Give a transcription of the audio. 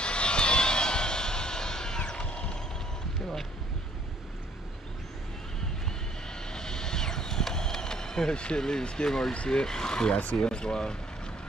Come on. Shit, leave the skid mark, you see it? Yeah, I see it. That's wild.